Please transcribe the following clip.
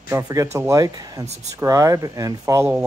Don't forget to like and subscribe and follow